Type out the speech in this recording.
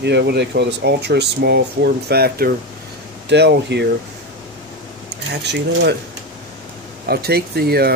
what do they call this, ultra small form factor Dell here. Actually, you know what? I'll take the